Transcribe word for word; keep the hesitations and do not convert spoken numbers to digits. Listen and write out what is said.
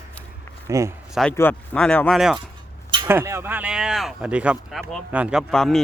นี่สายจวดมาแล้วมาแล้ว มาแล้วมาแล้ว สวัสดีครับ ครับผม นั่นครับปามี